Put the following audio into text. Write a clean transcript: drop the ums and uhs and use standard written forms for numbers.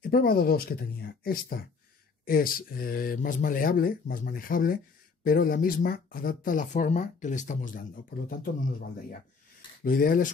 He probado dos que tenía. Esta es más maleable, más manejable, pero la misma adapta la forma que le estamos dando, por lo tanto no nos valdría. Lo ideal es